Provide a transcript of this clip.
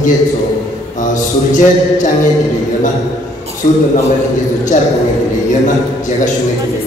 རྒྱས་ཚོ་ཟུར་མཇལ་བཅར་མཁན་དེ་འདྲ་ཡོད་ན། ཟུར་དུ་རྣམ་པ་ལྷན་རྒྱས་ཚོ་བཅར་དགོས་མཁན་དེ་འདྲ་ཡོད་ན། མཇལ་ཁ་ཞུ་མཁན་དེ་འདྲ།